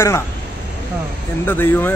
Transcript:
എന്റെ ദൈവമേ.